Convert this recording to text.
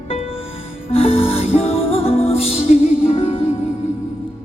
하염없이.